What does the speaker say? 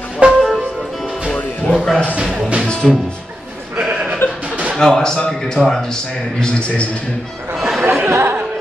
Poor craftsman will need his tools. No, I suck at guitar. I'm just saying it usually stays in tune.